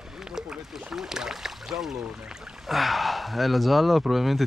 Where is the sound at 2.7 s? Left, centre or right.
Centre.